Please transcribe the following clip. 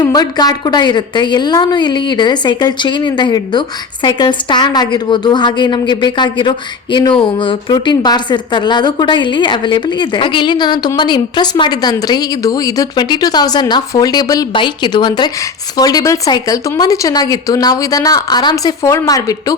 Mud guard ಕೂಡ ಇರುತ್ತೆ. ಎಲ್ಲಾನು ಇಲ್ಲಿ ಇದೆ. ಸೈಕಲ್ ಚೈನ್ ಇಂದ ಹಿಡಿದು ಸೈಕಲ್ ಸ್ಟ್ಯಾಂಡ್ ಆಗಿರ್ಬೋದು, ಹಾಗೆ ನಮಗೆ ಬೇಕಾಗಿರೋ ಏನು ಪ್ರೋಟೀನ್ ಬಾರ್ಸ್ ಇರ್ತಾರಲ್ಲ, ಅದು ಕೂಡ ಇಲ್ಲಿ ಅವೈಲೇಬಲ್ ಇದೆ. ಹಾಗೆ ಇಲ್ಲಿ ನಾನು ತುಂಬಾನೇ ಇಂಪ್ರೆಸ್ ಮಾಡಿದಂದ್ರೆ ಇದು 22,000 ನ ಫೋಲ್ಡೇಬಲ್ ಬೈಕ್ ಇದು. ಅಂದ್ರೆ ಫೋಲ್ಡೇಬಲ್ ಸೈಕಲ್ ತುಂಬಾನೇ ಚೆನ್ನಾಗಿತ್ತು. ನಾವು ಇದನ್ನ ಆರಾಮ್ಸೆ ಫೋಲ್ಡ್ ಮಾಡಿಬಿಟ್ಟು.